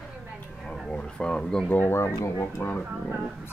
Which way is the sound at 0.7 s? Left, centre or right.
Centre.